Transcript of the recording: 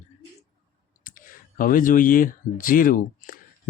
હવે જોઈએ જીરું.